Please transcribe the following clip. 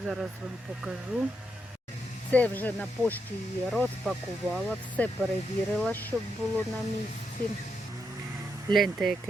Зараз вам покажу. Це вже на пошті її розпакувала, все перевірила, щоб було на місці. Гляньте, яке.